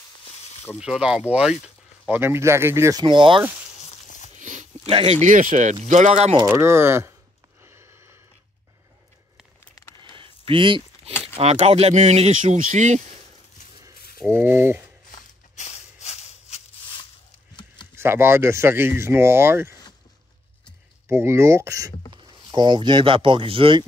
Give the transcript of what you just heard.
Comme ça, dans la boîte. On a mis de la réglisse noire. La réglisse du Dollarama, là. Puis, encore de la meunerie aussi. Oh! Saveur de cerise noire pour l'ours qu'on vient vaporiser.